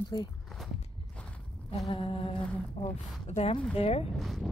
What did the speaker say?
Of them there.